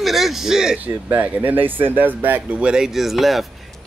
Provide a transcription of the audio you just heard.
Me that shit. That shit back. And then they send us back to where they just left.